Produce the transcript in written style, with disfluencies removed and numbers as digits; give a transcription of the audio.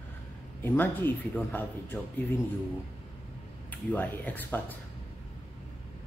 Imagine if you don't have a job, even you are an expert.